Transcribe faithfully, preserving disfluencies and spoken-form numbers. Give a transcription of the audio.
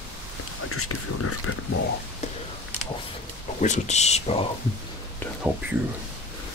I just give you a little bit more of a wizard's spell to help you.